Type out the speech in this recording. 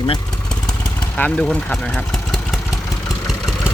ไหม ถามดูคนขับหน่อยครับ